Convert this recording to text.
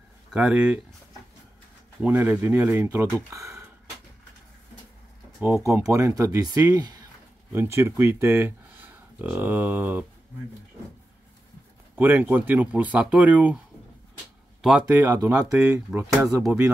Care unele din ele introduc o componentă DC în circuite, curent continuu pulsatoriu, toate adunate blochează bobina.